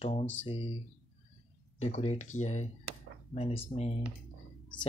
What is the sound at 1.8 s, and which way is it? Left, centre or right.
Speech, left.